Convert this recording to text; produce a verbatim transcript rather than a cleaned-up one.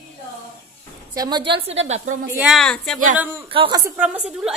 Saya mau jual sudah, Mbak, promosi. Iya, saya belum. Ya, kau kasih promosi dulu.